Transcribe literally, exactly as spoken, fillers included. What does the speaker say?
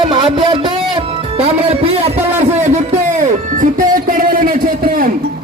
అభ్యర్థి comrade P Appalanarasayya గుర్తు సుతే కొడవలి నక్షత్రం.